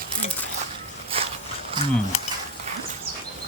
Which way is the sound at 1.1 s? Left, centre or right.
Right.